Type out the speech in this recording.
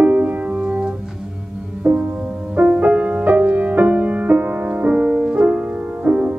(no speech)